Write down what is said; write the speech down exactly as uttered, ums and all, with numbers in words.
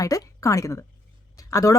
ആയിട്ട് കാണിക്കുന്നത്. അതോടൊപ്പം.